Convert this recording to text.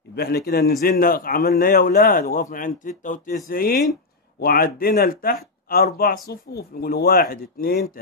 يبقى إحنا كده نزلنا عملنا إيه يا أولاد؟ وقفنا عند 96 وعدينا لتحت أربع صفوف، نقول 1 2.